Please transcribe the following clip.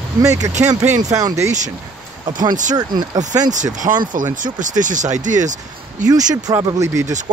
Make a campaign foundation upon certain offensive, harmful, and superstitious ideas, you should probably be disqualified.